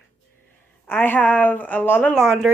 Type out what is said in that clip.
I have a lot of laundry.